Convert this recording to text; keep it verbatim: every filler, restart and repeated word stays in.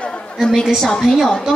呃，每个小朋友都。